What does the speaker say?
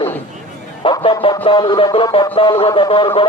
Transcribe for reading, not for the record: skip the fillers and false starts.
మొత్తం 14 జతలు, 14వ జత వారు కూడా.